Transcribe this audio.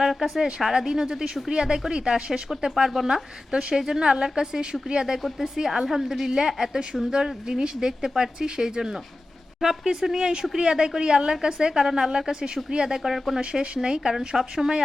আল্লাহর কাছে সারাদিনও যদি শুকরিয়া আদায় করি তা শেষ করতে পারবো না। তো সেই জন্য আল্লাহর কাছে শুকরিয়া আদায় করতেছি, আলহামদুলিল্লাহ এত সুন্দর জিনিস দেখতে পাচ্ছি। সেই জন্য সব কিছু নিয়েই শুকরিয়া আদায় করি আল্লাহর কাছে, কারণ আল্লাহর কাছে শুকরিয়া আদায় করার কোনো শেষ নেই। কারণ সব সময়।